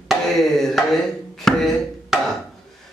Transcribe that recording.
T, R, K, A.